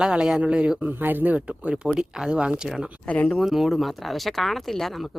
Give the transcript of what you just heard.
കളയാനുള്ളൊരു മരുന്ന് കിട്ടും, ഒരു പൊടി, അത് വാങ്ങിച്ചിടണം. അത് 2-3 മൂട് മാത്രം. പക്ഷെ കാണത്തില്ല നമുക്ക്.